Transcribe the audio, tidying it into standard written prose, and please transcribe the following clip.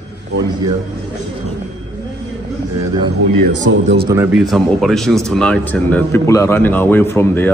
All here. They are whole here. So there's gonna be some operations tonight, and people are running away from their.